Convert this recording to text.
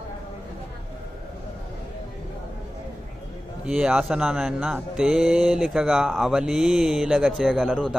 ఏ ఆసనాన్నైనా తేలికగా అవలీలగా చేయగలరు.